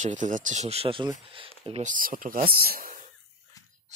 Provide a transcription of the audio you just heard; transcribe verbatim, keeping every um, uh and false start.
সেক্ষেত্রে যাচ্ছে সর্ষে। আসলে এগুলো ছোট গাছ।